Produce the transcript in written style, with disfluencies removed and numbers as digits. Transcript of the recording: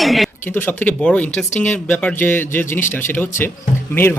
কিন্তু সব থেকে বড় ইন্টারেস্টিং এর ব্যাপার যে যে জিনিসটা, সেটা হচ্ছে মেয়ের।